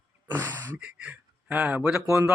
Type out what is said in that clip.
হ্যাঁ, বলছে কোন।